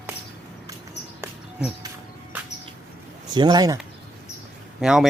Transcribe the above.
เสียงอะไรนะ แมว